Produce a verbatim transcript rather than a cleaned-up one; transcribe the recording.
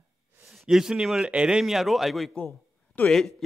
예수님을 예레미야로 알고 있고 또